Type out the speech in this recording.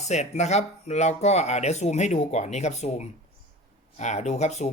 เสร็จนะครับ เราก็เดี๋ยวซูมให้ดูก่อนนี่ครับซูม ดูครับซูม